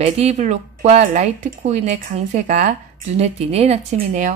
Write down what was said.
메디블록과 라이트코인의 강세가 눈에 띄는 아침이네요.